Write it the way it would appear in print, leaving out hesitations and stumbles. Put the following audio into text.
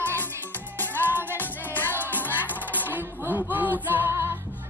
Hopotsa.